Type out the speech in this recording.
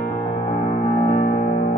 (no speech)